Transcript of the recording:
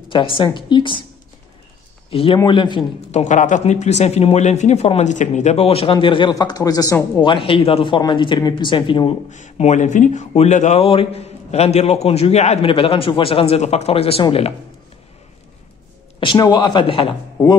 تاع 5 x هي moins l'infini، donc راه عطاتني plus infini moins l'infini forme indéterminée. دابا واش غندير غير ال factorisation وغنحيد هاد ال forme indéterminée plus infini moins l'infini، ولا ضروري غندير le conjugué عاد من بعد غنشوف واش غنزيد ال factorisation ولا لا؟ اشنو هو a في هاد الحالة؟ هو.